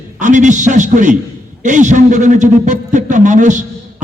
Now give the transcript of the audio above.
আমি বিশ্বাস করি এই সংগঠনে যদি প্রত্যেকটা মানুষ।